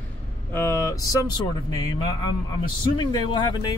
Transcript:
Some sort of name. I'm assuming they will have a name.